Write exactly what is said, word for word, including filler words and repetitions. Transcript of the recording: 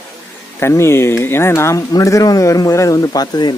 தண்ணி. ஏன்னா நான் முன்னாடி தடவை வந்து வரும்போதெல்லாம் அது வந்து பார்த்ததே இல்லை.